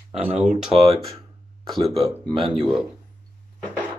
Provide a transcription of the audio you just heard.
An old type Clipper manual.